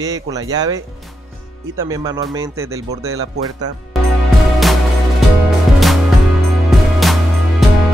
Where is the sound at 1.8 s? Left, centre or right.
Centre.